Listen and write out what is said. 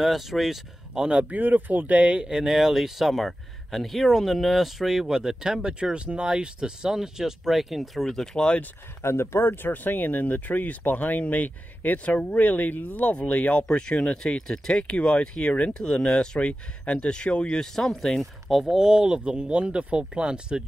Nurseries on a beautiful day in early summer. And here on the nursery, where the temperature's nice, the sun's just breaking through the clouds and the birds are singing in the trees behind me, it's a really lovely opportunity to take you out here into the nursery and to show you something of all of the wonderful plants that